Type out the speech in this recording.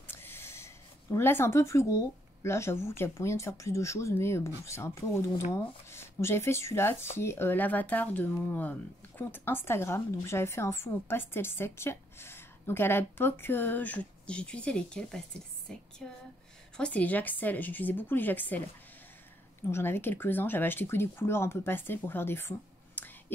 Donc là, c'est un peu plus gros. Là, j'avoue qu'il y a moyen de faire plus de choses, mais bon, c'est un peu redondant. Donc j'avais fait celui-là qui est l'avatar de mon compte Instagram. Donc j'avais fait un fond au pastel sec. Donc à l'époque, j'utilisais lesquels pastels secs? Je crois que c'était les Jaxell. J'utilisais beaucoup les Jaxell. Donc j'en avais quelques-uns. J'avais acheté que des couleurs un peu pastel pour faire des fonds.